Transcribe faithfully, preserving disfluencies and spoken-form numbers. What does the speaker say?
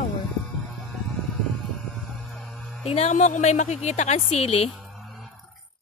Tingnan mo kung may makikita kang sili.